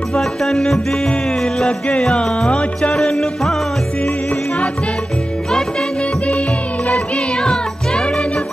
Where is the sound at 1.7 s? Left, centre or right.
Centre.